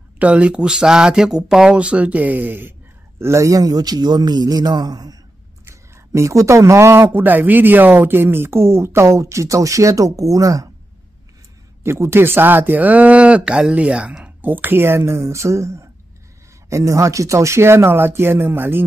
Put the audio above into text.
Raws li kuv xav thiab kuv paub xwb ces lawv yeej yuav tsis yuav Mim li no. Mim kuj tau hnov kuv daim video ces Mim kuj tau tsis txaus siab rau kuv na. Ces kuv thiaj xav tias kav liam, kuv qhia nws xwb, es nws ho tsis txaus siab no los cia nws mam li.